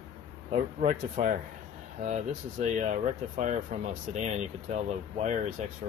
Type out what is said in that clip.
A rectifier. This is a rectifier from a sedan. You can tell the wire is extra